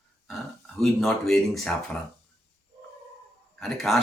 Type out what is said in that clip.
Who is not wearing saffron అంటే.